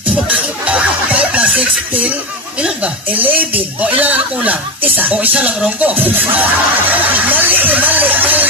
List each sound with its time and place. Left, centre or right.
0.3 s music: right
2.6 s speech: right
6.9 s a sound: right